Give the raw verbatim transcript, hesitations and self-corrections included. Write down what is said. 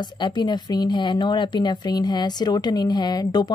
Epinephrine है, nor epinephrine है, serotonin है, डोपा।